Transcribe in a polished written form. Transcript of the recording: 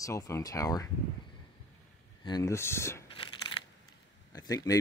Cell phone tower. And this, I think, may